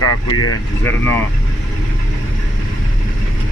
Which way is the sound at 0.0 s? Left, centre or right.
Left.